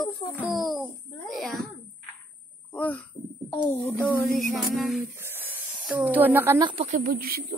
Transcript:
Tuh, ya. Oh, tuh di sana. Tuh. Tuh anak-anak pakai baju.